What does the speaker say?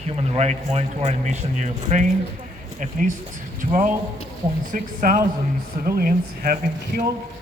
Human Rights Monitoring Mission in Ukraine, at least 12.6 thousand civilians have been killed.